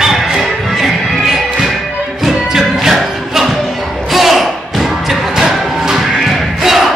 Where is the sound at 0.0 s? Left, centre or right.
Centre.